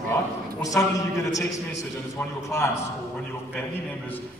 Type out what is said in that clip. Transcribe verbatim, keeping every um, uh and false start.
Right? Or suddenly you get a text message and it's one of your clients or one of your family members.